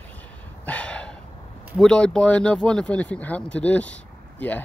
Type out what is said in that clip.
Would I buy another one if anything happened to this? Yeah.